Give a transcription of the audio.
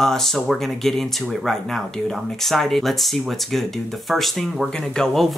So we're gonna get into it right now, dude. I'm excited. Let's see what's good, dude. The first thing we're gonna go over